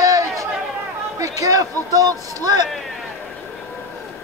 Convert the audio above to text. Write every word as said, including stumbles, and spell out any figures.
Edge. Be careful, don't slip.